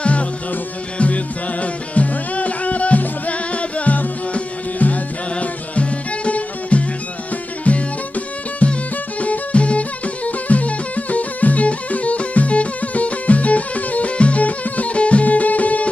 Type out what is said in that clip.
والطبخ اللي بيطابة. العرب حبابة. علي العتابة.